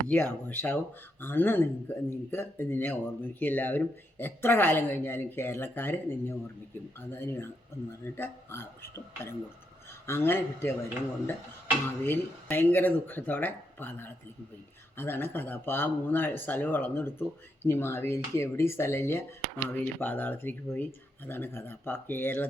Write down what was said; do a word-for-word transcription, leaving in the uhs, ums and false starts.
വലിയ ആഘോഷമാവും. അന്ന് നിങ്ങൾക്ക് നിങ്ങൾക്ക് നിന്നെ ഓർമ്മിക്കും എല്ലാവരും. എത്ര കാലം കഴിഞ്ഞാലും കേരളക്കാർ നിന്നെ ഓർമ്മിക്കും. അതിന് എന്ന് പറഞ്ഞിട്ട് ആ വിഷ്ണു വരം കൊടുത്തു. അങ്ങനെ കിട്ടിയ വരം കൊണ്ട് മാവേലി ഭയങ്കര ദുഃഖത്തോടെ പാതാളത്തിലേക്ക് പോയി. അതാണ് കഥ. അപ്പോൾ ആ മൂന്ന് സ്ഥലവും അളന്നെടുത്തു. ഇനി മാവേലിക്ക് എവിടെയും സ്ഥലമില്ല. മാവേലി പാതാളത്തിലേക്ക് പോയി. അതാണ് കഥ. അപ്പോൾ കേരള.